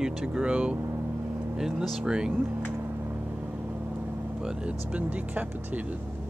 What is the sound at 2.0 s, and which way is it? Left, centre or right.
Speech, centre.